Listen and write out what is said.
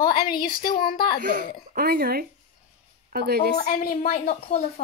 Oh, Emily, you're still on that bit. I know. I'll go this. Emily might not qualify.